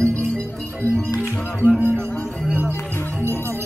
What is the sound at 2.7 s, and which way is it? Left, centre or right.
Music, left.